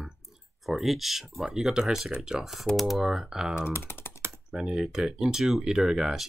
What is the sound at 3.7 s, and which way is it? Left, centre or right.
Speech, left.